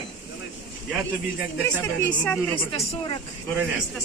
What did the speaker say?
Я тобі як для себе 350, 340, Королевський.